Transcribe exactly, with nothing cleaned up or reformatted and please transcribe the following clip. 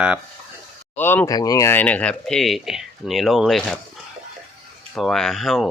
บ ผมขังง่ายๆนะครับ ที่นี่ลงเลยครับ เพราะว่าเฮา